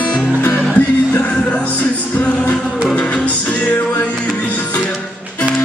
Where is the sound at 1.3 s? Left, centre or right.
Left.